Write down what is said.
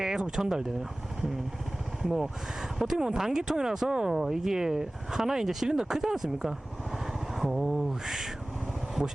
계속 전달되네요. 뭐 어떻게 보면 단기통이라서 이게 하나의 이제 실린더 크지 않습니까? 어우씨.